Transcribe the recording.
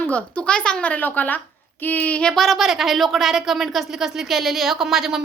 तू काय सांगणार आहे लोकाला की हे बरोबर आहे का? हे लोक डायरेक्ट कमेंट कसली कसली केलेली आहे हो का माझ्या मम्मी.